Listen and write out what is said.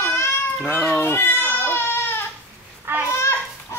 No.